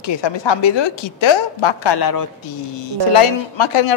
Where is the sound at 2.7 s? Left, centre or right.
Left.